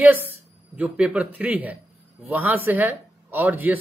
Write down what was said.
GS जो paper 3 है वहां से है और जीएस।